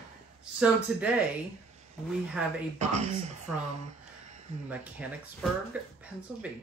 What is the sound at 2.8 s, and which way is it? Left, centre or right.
Speech, right.